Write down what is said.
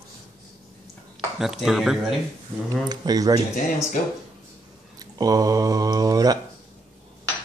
That's bourbon. Danny, are you ready? Mm-hmm. Are you ready? Jack Daniels, go. Ora.